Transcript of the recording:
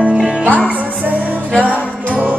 Vas a hacer.